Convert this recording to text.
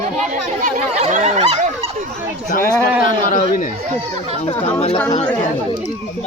টান মারা হবে না, চামচ টান মারলে।